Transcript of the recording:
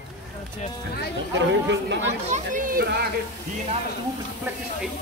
Onder hoge langs en vragen hier namens de hoekste plekjes 1.